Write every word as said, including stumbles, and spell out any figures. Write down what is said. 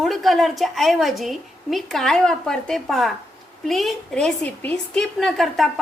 Food कलरच्या ऐवजी मी काय वापरते पहा. Please recipe skip न करता.